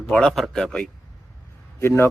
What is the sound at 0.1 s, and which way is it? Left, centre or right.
Speech, centre.